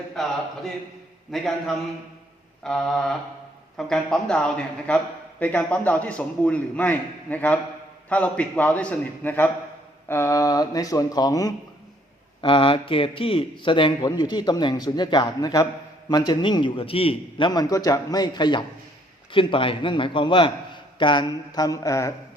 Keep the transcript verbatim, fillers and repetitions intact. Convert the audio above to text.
อ่าขอที่ในการทำ อ่าทำการปั๊มดาวเนี่ยนะครับเป็นการปั๊มดาวที่สมบูรณ์หรือไม่นะครับ ถ้าเราปิดวาล์วได้สนิทนะครับ ในส่วนของ เกจที่แสดงผลอยู่ที่ตำแหน่งสุญญากาศนะครับ มันจะนิ่งอยู่กับที่ แล้วมันก็จะไม่ขยับ ขึ้นไป นั่นหมายความว่าการทำ